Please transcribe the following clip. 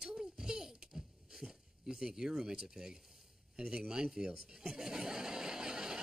Total pig. You think your roommate's a pig? How do you think mine feels?